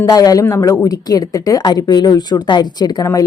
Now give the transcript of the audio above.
എന്തായാലും നമ്മൾ ഉരുക്കിയെടുത്തിട്ട് അരിപ്പയിൽ ഒഴിച്ചു കൊടുത്ത് അരിച്ചെടുക്കണം. അതിൽ